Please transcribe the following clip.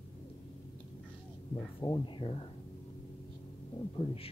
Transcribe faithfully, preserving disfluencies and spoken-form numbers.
My phone here. I'm pretty sure.